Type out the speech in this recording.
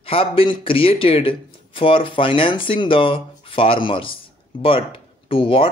Have been created for financing the farmers, but to what